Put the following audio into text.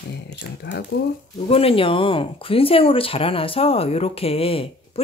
예, 이 정도 하고, 요거는요 군생으로 자라나서 요렇게.